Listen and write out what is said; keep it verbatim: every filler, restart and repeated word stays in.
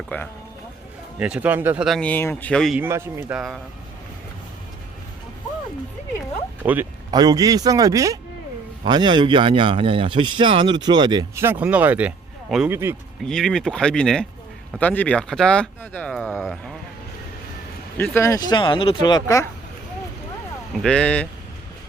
거야. 예, 죄송합니다, 사장님. 저희 입맛입니다. 어, 이 집이에요? 어디? 아, 여기 일산갈비? 네. 아니야, 여기 아니야, 아니야, 아니야. 저 시장 안으로 들어가야 돼. 시장 건너가야 돼. 어, 여기도 이- 이름이 또 갈비네. 어, 딴 집이야. 가자. 가자. 일산 시장 안으로 들어갈까? 네.